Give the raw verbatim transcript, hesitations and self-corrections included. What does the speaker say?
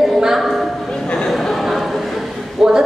你吗？我的。